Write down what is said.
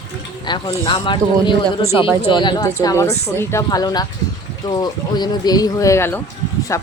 এখন আমার তো বন্ধু দেখো সবাই জল নিতে চলে এসেছে। আমারও শরীরটা ভালো না, তো ওই জন্য দেরি হয়ে গেল সব।